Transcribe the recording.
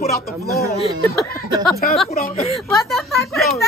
Put out the vlog. Tab put out. What the fuck was